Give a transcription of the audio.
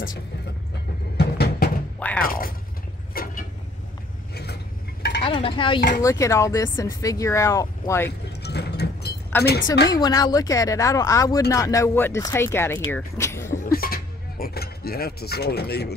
Wow. I don't know how you look at all this and figure out, like, I mean, to me, when I look at it, I would not know what to take out of here. You have to sort of need.